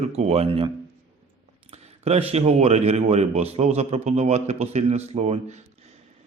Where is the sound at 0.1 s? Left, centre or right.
Right.